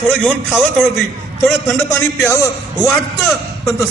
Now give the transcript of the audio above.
थोडं घेऊन खावं, थोडं तरी थोडं थंड पाणी प्यावं वाटतं, पण तसं.